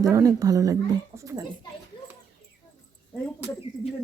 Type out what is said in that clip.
অনেক ভালো লাগবে।